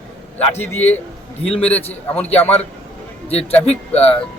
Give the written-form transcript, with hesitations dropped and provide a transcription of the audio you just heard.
লাঠি দিয়ে ঢিল মেরেছে, এমনকি আমার যে ট্রাফিক